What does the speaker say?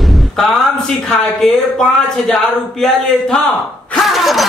काम सिखाए के 5000 रुपया लेथंव। हाँ, हाँ,